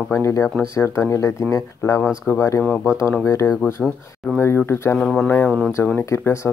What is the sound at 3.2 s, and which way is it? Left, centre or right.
Speech, left.